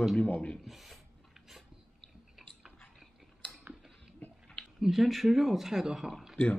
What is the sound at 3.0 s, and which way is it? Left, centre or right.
Chewing, centre.